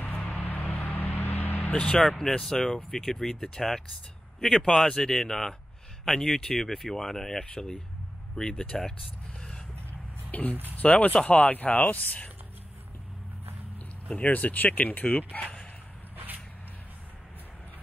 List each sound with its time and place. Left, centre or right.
0.0 s a sound: left
2.0 s speech: centre
10.3 s speech: left
14.0 s speech: left
14.3 s speech: left